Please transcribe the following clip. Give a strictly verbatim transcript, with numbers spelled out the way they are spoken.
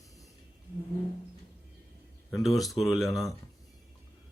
ரெண்டு வருஷத்துக்கு ஒரு கல்யாணம்.